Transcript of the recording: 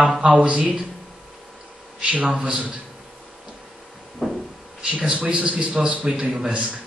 L-am auzit și l-am văzut. Și când spui Iisus Hristos, spui te iubesc.